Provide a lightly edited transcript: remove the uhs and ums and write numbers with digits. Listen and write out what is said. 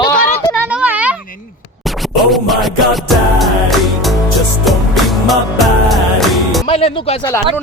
అరుస్తున్నావు? Oh my God, daddy, just don't be my baddie. అమ్మాయిలు ఎందుకు అసలు? అన్ని.